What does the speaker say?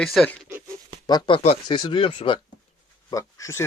Veysel. Bak bak bak, sesi duyuyor musun? Bak. Bak şu ses.